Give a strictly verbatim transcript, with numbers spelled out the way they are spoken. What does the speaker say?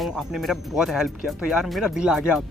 आपने मेरा बहुत हेल्प किया, तो यार मेरा दिल आ गया।